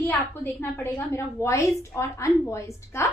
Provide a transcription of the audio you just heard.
ये आपको देखना पड़ेगा मेरा वॉइस्ड और अनवॉइस्ड का।